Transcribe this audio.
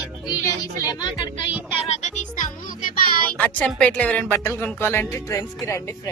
Video తీసలేము, అక్కడికి అయిన తర్వాత తీస్తాము. Okay, bye. అచ్చంపేటలో ఎవరైనా బట్టలు కొనుక్కోవాలంటే ట్రెండ్స్ కి రండి.